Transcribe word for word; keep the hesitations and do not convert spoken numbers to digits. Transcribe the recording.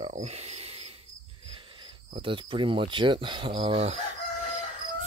But that's pretty much it. Uh,